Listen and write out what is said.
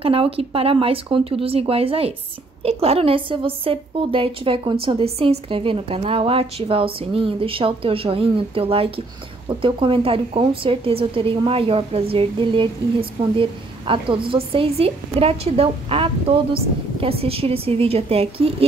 Canal aqui para mais conteúdos iguais a esse. E claro, né, se você puder e tiver condição de se inscrever no canal, ativar o sininho, deixar o teu joinha, o teu like, o teu comentário, com certeza eu terei o maior prazer de ler e responder a todos vocês. E gratidão a todos que assistiram esse vídeo até aqui.